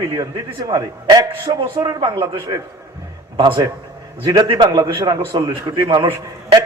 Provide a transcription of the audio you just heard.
Billion দিয়ে দিছে মারে। 100 বছরের বাংলাদেশের বাজেট, যেটা দিয়ে বাংলাদেশের আঙ্গ 40 কোটি মানুষ।